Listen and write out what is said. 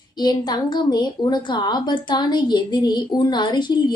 என் தங்கமே, உனக்கு ஆபத்தான எதிரி உன் அருகில்.